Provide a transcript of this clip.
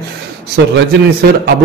So Rajini sir.